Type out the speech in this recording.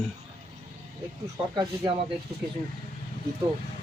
একটু সরকার যদি আমাকে একটু কিছু দিত।